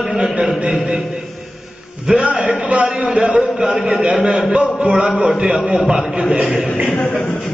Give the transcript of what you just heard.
وی نہ ڈردی۔ ویاہ اک واری ہوندا، اوہ کر کے دے، میں بہوں کوڑا گھوٹیا، اوہ بھر کے دے گیا۔